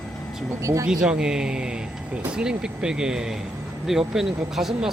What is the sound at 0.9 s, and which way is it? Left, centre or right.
Speech, centre.